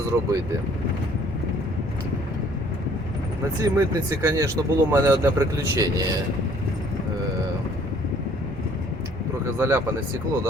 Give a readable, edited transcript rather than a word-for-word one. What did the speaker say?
Зробити. На цій митниці, звісно, було в мене одне приключення. Трохи заляпане стекло, да?